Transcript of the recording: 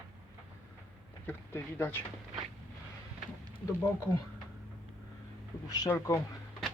Tak jak tutaj widać, do boku pod uszczelką.